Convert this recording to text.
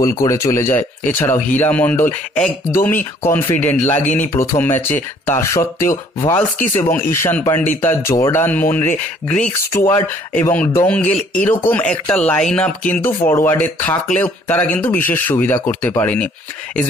গোল করে চলে যায়। এছাড়াও হীরা মণ্ডল একদমই কনফিডেন্ট লাগেনি প্রথম ম্যাচে, তা সত্ত্বেও ভালস্কিস এবং ঈশান পান্ডিতা, Jordan Munro, Greg Stewart এবং ডঙ্গেল এরকম একটা লাইন আপ কিন্তু ফরওয়ার্ডে থাকলেও তারা কিন্তু বিশেষ সুবিধা করতে পারেনি।